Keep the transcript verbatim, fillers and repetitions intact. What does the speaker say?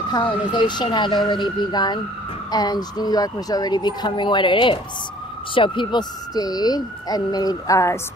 Colonization had already begun, and New York was already becoming what it is. So people stayed and made uh,